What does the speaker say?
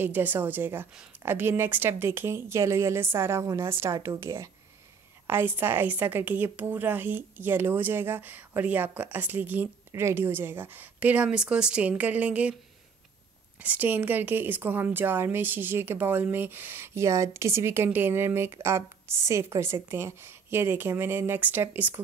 एक जैसा हो जाएगा। अब ये नेक्स्ट स्टेप देखें, येलो येलो सारा होना स्टार्ट हो गया है। आहिस्ता आहिस्ता करके ये पूरा ही येलो हो जाएगा और ये आपका असली घी रेडी हो जाएगा। फिर हम इसको स्टेन कर लेंगे। स्टेन करके इसको हम जार में, शीशे के बाउल में या किसी भी कंटेनर में आप सेव कर सकते हैं। ये देखें, मैंने नेक्स्ट स्टेप इसको।